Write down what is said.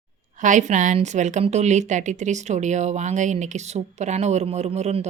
Hi friends, welcome to Lee 33 studio. வாங்க, இன்றைக்கி சூப்பரான ஒரு மொறுமொறுன்னு.